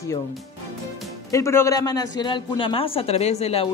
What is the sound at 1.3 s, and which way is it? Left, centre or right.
A man's voice, centre.